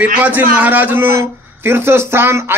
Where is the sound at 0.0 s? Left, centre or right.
Right.